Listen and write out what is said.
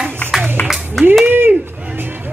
Yee!